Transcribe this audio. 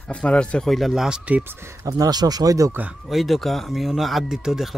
আপনারার কাছে কইলা last tips, আপনারা সব সময় দেউক্কা, ওই দেউক্কা, আমি অনো আত দিতেও দেখরা।